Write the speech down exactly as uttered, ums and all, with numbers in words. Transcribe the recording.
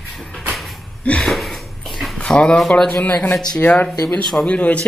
খাওয়া দাওয়া করার জন্য এখানে চেয়ার টেবিল সবই রয়েছে।